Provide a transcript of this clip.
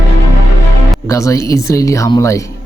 গাজায় ইসরায়েলি হামলায়।